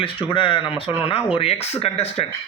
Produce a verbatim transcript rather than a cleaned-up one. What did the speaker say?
கூட நம்ம சொல்லணும்னா ஒரு எக்ஸ் கண்டஸ்டன்ட்.